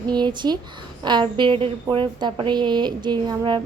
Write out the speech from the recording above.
নিয়েছি। আর ব্রেডের পরে তারপরে যে আমরা।